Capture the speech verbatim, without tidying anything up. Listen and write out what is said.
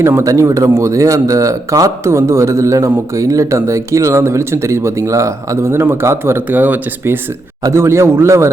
நம்ம தண்ணி விடுற போது அந்த காற்று வந்து வருது இல்லை நமக்கு இன்லெட், அந்த கீழெல்லாம் அந்த வெளிச்சம் தெரியுது பார்த்தீங்களா? அது வந்து நம்ம காற்று வர்றதுக்காக வச்ச ஸ்பேஸு. அது வழியாக உள்ளே வர.